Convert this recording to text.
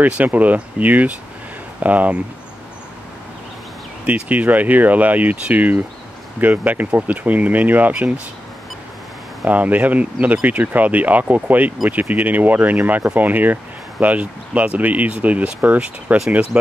Very simple to use. These keys right here allow you to go back and forth between the menu options. They have another feature called the AquaQuake, which if you get any water in your microphone here, allows it to be easily dispersed pressing this button.